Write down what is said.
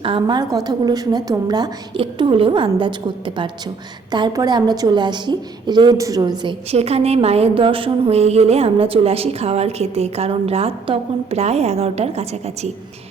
আমার কথাগুলো শুনে তোমরা একটু হলেও আন্দাজ করতে পারছো। তারপরে আমরা চলে আসি রেড রোজে। সেখানে মায়ের দর্শন হয়ে গেলে আমরা চলে আসি খাবার খেতে, কারণ রাত তখন প্রায় 11টার কাছাকাছি।